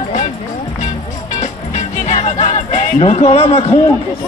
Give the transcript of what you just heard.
Il est encore là, Macron?